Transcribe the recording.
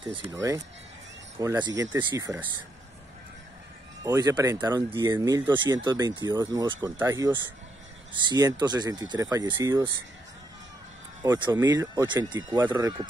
En Siloé, con las siguientes cifras. Hoy se presentaron 10.222 nuevos contagios, 163 fallecidos, 8.084 recuperados.